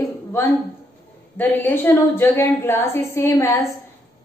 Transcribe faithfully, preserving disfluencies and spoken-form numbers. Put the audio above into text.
One, the relation of jug and glass is same as.